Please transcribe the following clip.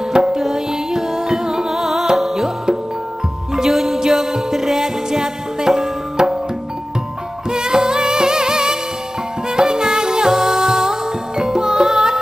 Budaya yuk njunjung derajate. Eleng eleng ayo.